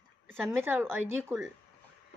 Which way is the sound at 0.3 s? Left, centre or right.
Centre.